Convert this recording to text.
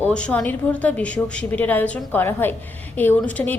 ও স্বনির্ভরতা বিষয়ক শিবিরের আয়োজন করা হয়। এই অনুষ্ঠানে।